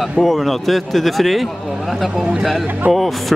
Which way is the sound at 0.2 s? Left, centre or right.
Centre.